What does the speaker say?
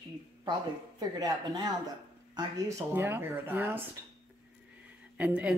You probably figured out by now that I use a lot of iridized. And